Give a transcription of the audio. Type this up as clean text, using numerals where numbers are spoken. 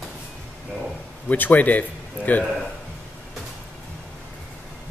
No. Which way, Dave? Good. Yeah.